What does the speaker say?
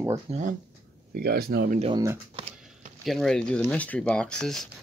Working on. You guys know I've been doing getting ready to do the mystery boxes.